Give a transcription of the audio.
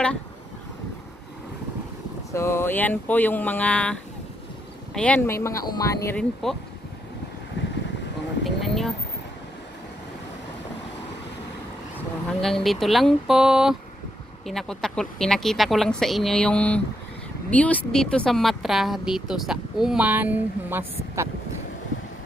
So, ayan po yung mga, ayan, may mga umani rin po. O, tingnan nyo. So, hanggang dito lang po. Pinakita ko lang sa inyo yung views dito sa Matra, dito sa Oman, Muscat.